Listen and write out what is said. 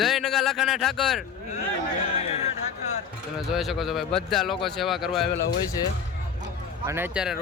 જય નગા લાખાના ઠાકર. તમે જોઈ શકો છો ભાઈ, બધા લોકો સેવા કરવા આવેલા હોય છે અને અત્યારે.